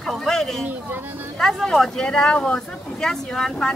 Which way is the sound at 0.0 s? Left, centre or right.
Centre.